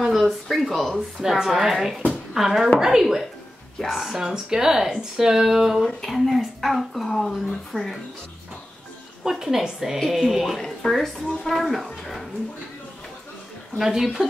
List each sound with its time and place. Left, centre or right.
0.0 s a woman's voice: centre
9.2 s a woman's voice: centre
13.7 s a woman's voice: centre